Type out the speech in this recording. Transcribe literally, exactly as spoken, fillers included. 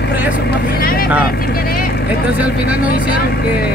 Preso, ah. Entonces al final nos hicieron que.